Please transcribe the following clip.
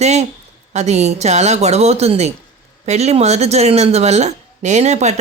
అది చాలా గొడవ అవుతుంది. పెళ్ళి మొదట జరిగినందువల్ల నేనే.